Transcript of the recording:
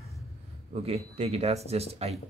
Okay, take it as just I.